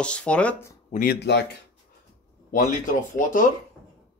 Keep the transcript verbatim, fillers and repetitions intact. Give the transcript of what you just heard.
For it, we need like one liter of water.